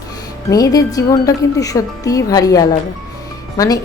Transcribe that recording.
মেয়েদের জীবনটা কিন্তু সত্যিই ভারী আলাদা। মানে।